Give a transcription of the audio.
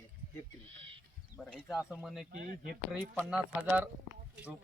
हेक्टरी. बरं, ह्याचं असं म्हणणं आहे की हेक्टरी 50,000.